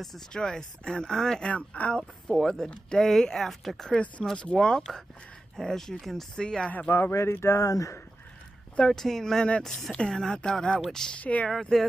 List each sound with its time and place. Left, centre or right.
0.3 s speech: centre
1.5 s speech: left; by 4.0 s centre
4.4 s speech: centre
6.4 s speech: centre
7.2 s speech: left
8.9 s speech: centre
11.1 s speech: left
11.7 s speech: centre